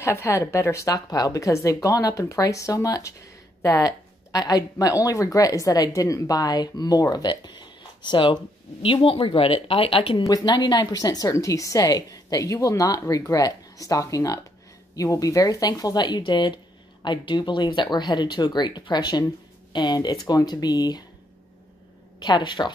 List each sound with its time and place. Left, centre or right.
0.0 s speech: left
10.4 s speech: left
17.9 s speech: left
22.2 s speech: left